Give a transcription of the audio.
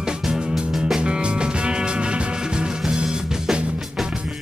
(no speech)